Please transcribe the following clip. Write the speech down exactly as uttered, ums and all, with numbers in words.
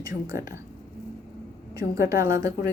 ঝুমকাটা ঝুমকাটা আলাদা করে।